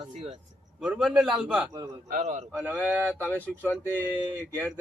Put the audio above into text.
બરોબર ને લાલભા? બરોબર. સારું સારું. અને હવે તમે સુખ શાંતિ ઘેર.